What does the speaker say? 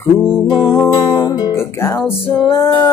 Ku mohon kekal selalu.